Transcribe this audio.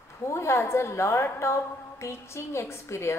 Who has a lot of teaching experience.